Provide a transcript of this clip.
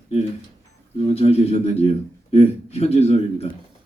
예, 그동안 잘 계셨는지요? 예, 현진섭입니다.